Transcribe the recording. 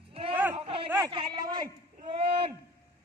លឿនឃើញចាញ់ហើយលឿន។